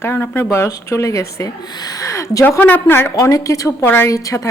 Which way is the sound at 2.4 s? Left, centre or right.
Left.